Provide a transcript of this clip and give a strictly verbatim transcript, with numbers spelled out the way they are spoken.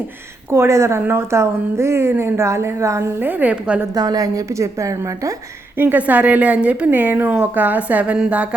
కోడి ఏదో రన్ అవుతూ ఉంది, నేను రాలే రానులే రేపు కలుద్దాంలే అని చెప్పి చెప్పాడనమాట. ఇంకా సరేలే అని చెప్పి నేను ఒక సెవెన్ దాకా.